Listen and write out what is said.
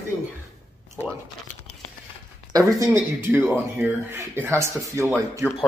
Hold on. Everything that you do on here, it has to feel like you're part.